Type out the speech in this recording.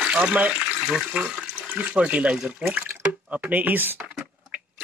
अब मैं दोस्तों इस फर्टिलाइज़र को अपने इस